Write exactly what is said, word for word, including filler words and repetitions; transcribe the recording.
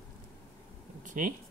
Okay.